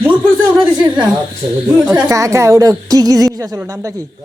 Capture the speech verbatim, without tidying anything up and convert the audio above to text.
মোর পরিচয় আমরা দিছি এটা। কাকা, ওটা কি কি জিনিস আসলে, নামটা কি?